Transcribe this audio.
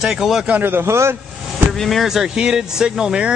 Take a look under the hood. Rear view mirrors are heated, signal mirrors.